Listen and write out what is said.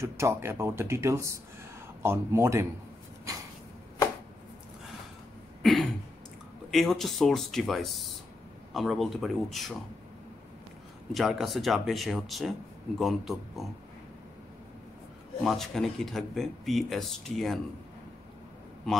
To talk about the details on modem. এই হচ্ছে source device, আমরা বলতে পারি উৎস, যার কাছে যাবে সে হচ্ছে গন্তব্য। মাঝখানে কি থাকবে? PSTN।